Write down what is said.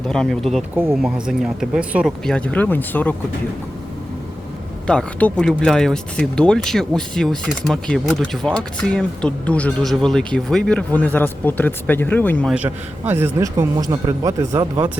Грамів додатково в магазині АТБ 45 гривень 40 копійок. Так, хто полюбляє ось ці дольчі, усі смаки будуть в акції. Тут дуже-дуже великий вибір. Вони зараз по 35 гривень майже, а зі знижкою можна придбати за 20.